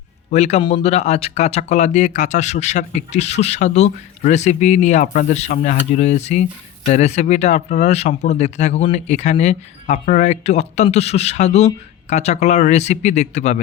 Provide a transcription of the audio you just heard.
Welcome বন্ধুরা, আজ কাঁচা কলা দিয়ে কাঁচা সরষার একটি সুস্বাদু রেসিপি নিয়ে আপনাদের সামনে হাজির হয়েছি। তাই রেসিপিটা আপনারা সম্পূর্ণ দেখতে থাকুন। এখানে আপনারা একটি অত্যন্ত সুস্বাদু কাঁচা কলার রেসিপি দেখতে পাবেন।